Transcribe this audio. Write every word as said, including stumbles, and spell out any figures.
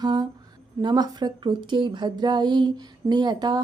నమః ప్రకృత్యై భద్రాయై నియతా.